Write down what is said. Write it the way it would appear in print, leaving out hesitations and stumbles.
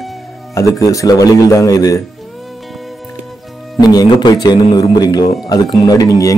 அதுக்கு சில வழிகள் தாங்க இது. நீங்கள் எங்கே போய் செய்யணும்னு விரும்புகிறீங்களோ அதுக்கு முன்னாடி நீங்கள்